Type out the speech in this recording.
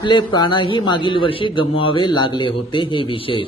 आपले प्राणही मागील वर्षी गमवावे लागले होते, हे विशेष.